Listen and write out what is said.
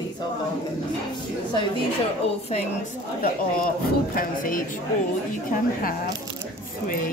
These are bargains. So these are all things that are £4 each, or you can have three.